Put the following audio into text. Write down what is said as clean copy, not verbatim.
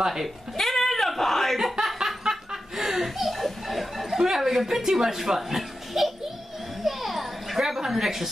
Pipe. Get in the pipe! We're having a bit too much fun. Yeah. Grab 100 extra.